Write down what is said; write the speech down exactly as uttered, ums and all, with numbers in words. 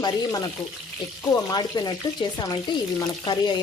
మరీ మనకు ఎక్కువ మాడిపోయినట్టు చేసామంటే ఇవి మనకు కర్రీ.